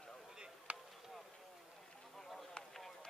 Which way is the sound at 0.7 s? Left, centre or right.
Right.